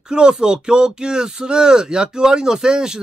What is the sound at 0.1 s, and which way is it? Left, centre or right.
Speech, right.